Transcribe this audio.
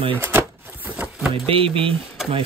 My baby, my